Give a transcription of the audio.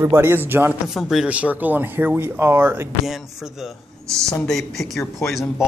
Everybody, it's Jonathan from Breeder's Circle, and here we are again for the Sunday Pick Your Poison Ball.